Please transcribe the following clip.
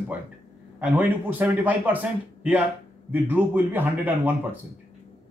Point. And when you put 75% here, the droop will be 101%.